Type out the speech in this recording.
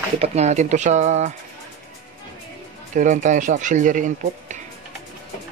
Lipat nga natin to sa, ito lang tayo sa auxiliary input.